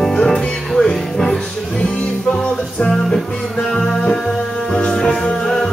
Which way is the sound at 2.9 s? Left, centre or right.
Centre.